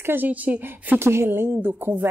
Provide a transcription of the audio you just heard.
Que a gente fique relendo conversas.